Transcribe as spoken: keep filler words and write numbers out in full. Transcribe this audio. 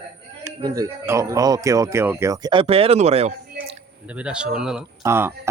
ഇതുണ്ട്. Okay okay okay okay പേരൊന്ന് പറയാമോ? എന്റെ പേര് അശോകൻ എന്നാണ്. ആ.